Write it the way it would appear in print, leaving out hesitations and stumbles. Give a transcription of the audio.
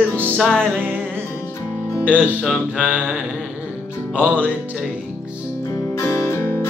Little silence is sometimes all it takes.